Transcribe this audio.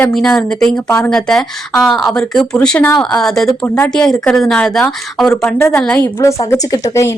மீனா இருந்துட்டு, இங்க பாருங்க அத்தை, அவருக்கு புருஷனா அதாவது பொண்டாட்டியா இருக்கிறதுனால தான் அவர் பண்றதெல்லாம் இவ்வளோ சகிச்சுக்கிட்டு இருக்கேன்.